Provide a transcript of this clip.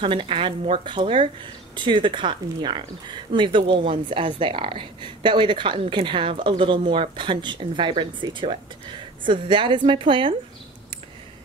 Come and add more color to the cotton yarn and leave the wool ones as they are. That way the cotton can have a little more punch and vibrancy to it. So that is my plan.